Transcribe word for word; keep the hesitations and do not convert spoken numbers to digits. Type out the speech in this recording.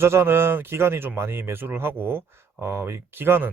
투자자는 기관이 좀 많이 매수를 하고 어, 이 기관은.